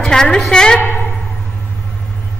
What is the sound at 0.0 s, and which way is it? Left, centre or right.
Speech, centre.